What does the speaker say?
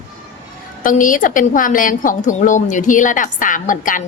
ตรงนี้จะเป็นความแรงของถุงลมอยู่ที่ระดับ 3 เหมือนกัน